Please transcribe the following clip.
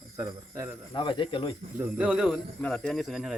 4000। 4000। না ভাই, দেখে লই। দেখুন। দেখুন দেখুন। মেলা টেন নিছুন।